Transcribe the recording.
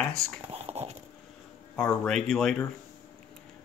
Our regulator.